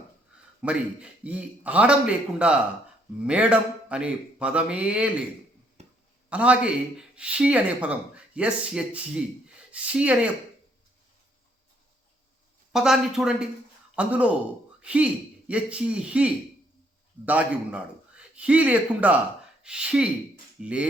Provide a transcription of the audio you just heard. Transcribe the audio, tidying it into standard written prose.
మరి ఈ ఆడం లేకుండా మేడం అనే పదమే లేదు. అలాగే షీ అనే పదం SHE, she అనే పదాన్ని చూడండి. అందులో he, HE he దాగి ఉన్నాడు. హీ లేకుండా షీ.